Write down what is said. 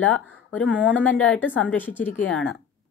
ഒരു മോണുമെന്റായിട്ട് സംരക്ഷിച്ചിരിക്കുകയാണ്.